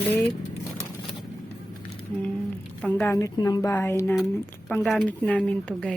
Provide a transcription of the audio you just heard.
Late. Panggamit ng bahay namin. Panggamit namin to, guys.